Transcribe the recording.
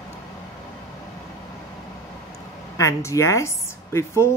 And yes, before